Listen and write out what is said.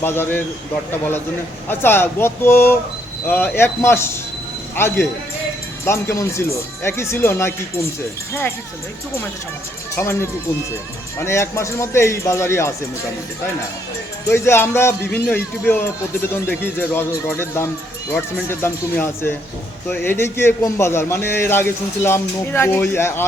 বাজারের দরটা বলার জন্য। আচ্ছা, গত এক মাস আগে দাম কেমন ছিল? একই ছিল নাকি কমছে? হ্যাঁ, একই ছিল, একটু কমেছে সামান্য। সামান্য একটু কমছে, মানে এক মাসের মধ্যে এই বাজারই আছে মোটামুটি, তাই না? তো এই যে আমরা বিভিন্ন ইউটিউবে প্রতিবেদন দেখি যে রডের দাম, রড সিমেন্টের দাম কমে আছে, তো এদিকে কম বাজার, মানে এর আগে শুনছিলাম 90,